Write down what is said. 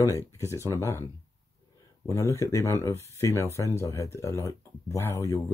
Ironic because it's on a man. When I look at the amount of female friends I've had that are like, wow, you're